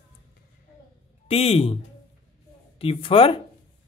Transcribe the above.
T, T for.